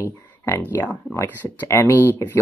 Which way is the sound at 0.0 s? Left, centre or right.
Left.